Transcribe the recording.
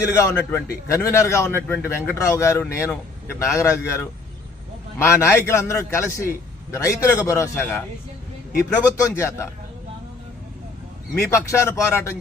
ఉన్నటువంటి కన్వీనర్గా ఉన్నటువంటి వెంకట్రావు గారు, నేను, ఇక్కడ నాగరాజు గారు, మా నాయకులందరూ కలిసి రైతులకు భరోసాగా ఈ ప్రభుత్వం చేత మీ పక్షాన పోరాటం.